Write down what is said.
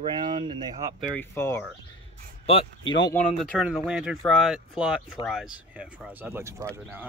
Around and they hop very far. But you don't want them to turn into lanternfly fries. Yeah, fries. I'd like some fries right now.